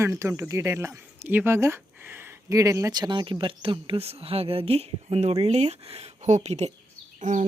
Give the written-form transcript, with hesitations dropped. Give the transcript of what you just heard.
ಕಾಣ್ತುಂಟು ಗಿಡ ಎಲ್ಲ. ಇವಾಗ ಗಿಡ ಎಲ್ಲ ಚೆನ್ನಾಗಿ ಬರ್ತುಂಟು. ಸೊ ಹಾಗಾಗಿ ಒಂದು ಒಳ್ಳೆಯ ಹೋಪ್ ಇದೆ.